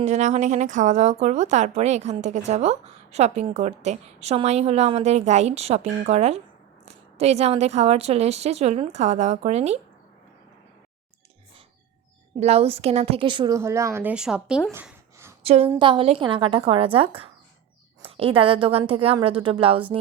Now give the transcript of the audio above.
তিনজন এখন এখানে খাওয়া দাওয়া করব, তারপরে এখান থেকে যাব শপিং করতে। সময় হলো আমাদের গাইড শপিং করার। তো এই যে আমাদের খাবার চলে এসছে, চলুন খাওয়া দাওয়া করে নিই। ব্লাউজ কেনা থেকে শুরু হলো আমাদের শপিং। চলুন তাহলে কেনাকাটা করা যাক। এই দাদার দোকান থেকে আমরা দুটো ব্লাউজ নিয়ে।